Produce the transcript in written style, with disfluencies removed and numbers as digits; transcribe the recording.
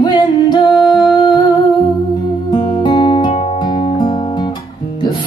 Window. The